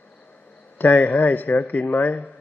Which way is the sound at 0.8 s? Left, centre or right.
Left.